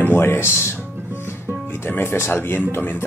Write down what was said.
Mueres y te meces al viento mientras.